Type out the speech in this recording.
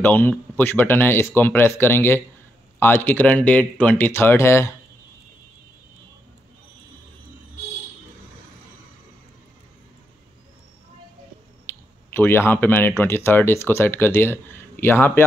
Down push button है इसको हम प्रेस करेंगे। आज की करंट डेट 23 है। तो यहाँ पे मैंने 23 इसको सेट कर दिया है। यहाँ पे।